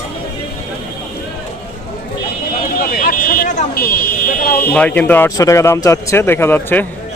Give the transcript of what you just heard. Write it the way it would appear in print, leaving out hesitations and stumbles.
ভাই কিন্তু 800 টাকা দাম চাচ্ছে, দেখা যাচ্ছে।